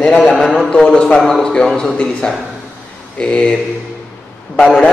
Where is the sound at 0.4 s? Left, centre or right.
Centre.